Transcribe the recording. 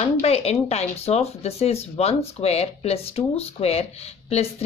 1 by n times of this is 1 square plus 2 square plus 3.